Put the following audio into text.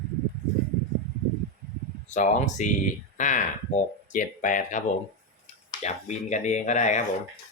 2 4 5 6 7 8ครับผม จับวินกันเองก็ได้ครับผม